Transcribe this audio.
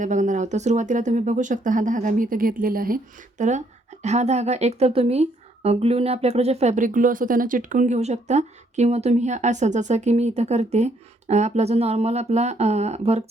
बघणार आहोत. तर सुरुवातीला तुम्ही बघू शकता, हा धागा मी इथं घेतलेला आहे. तर हा धागा एकतर तुम्ही ग्लूने, आपल्याकडे जे फॅब्रिक ग्लू असतो त्यांना चिटकून घेऊ शकता किंवा तुम्ही ह्या असं जसं की मी इथं करते, आपला जो नॉर्मल आपला वर्क.